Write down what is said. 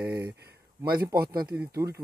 O mais importante de tudo que